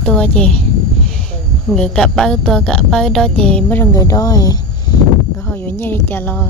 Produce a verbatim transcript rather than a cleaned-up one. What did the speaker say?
Tua chị người cả bao tua cả bao đó chị mới là người đó người họ vô nhà đi chả lo.